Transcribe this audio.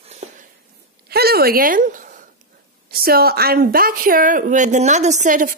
Hello again. So I'm back here with another set of